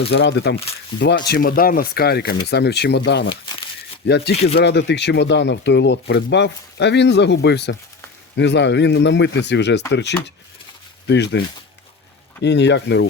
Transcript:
Заради там два чемодана з каріками, саме в чемоданах. Я тільки заради тих чемоданів той лот придбав, а він загубився. Не знаю, він на митниці вже стерчить тиждень і ніяк не рухається.